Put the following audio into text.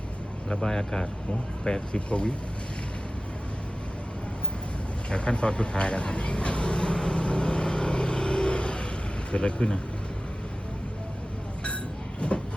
ระบายอากาศโอ้80กว่าวิแต่ขั้นตอนสุดท้ายแล้วครับ เกิดอะไรขึ้นอ่ะ?